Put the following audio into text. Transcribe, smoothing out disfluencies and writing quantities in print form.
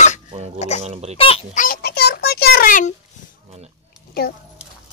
Penggulungan berikutnya. Kayak kocor-kocoran. Mana? Tuh.